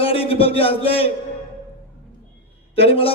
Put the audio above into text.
आघाडी दीपकजी हसले, त्यांनी मला.